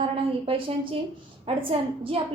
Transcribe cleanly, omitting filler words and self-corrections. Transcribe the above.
नाही. पैशांची अडचण जी आपल्या.